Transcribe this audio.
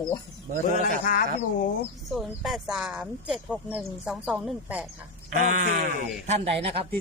เบอร์ เบอร์อะไรครับพี่หมู 0837612218 ค่ะ โอเค ท่านใดนะครับที่